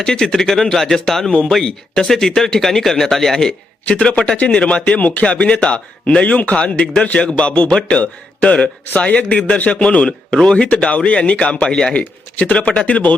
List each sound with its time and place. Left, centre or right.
0.0 s speech: centre
3.8 s speech: left
5.2 s speech: left
11.6 s speech: centre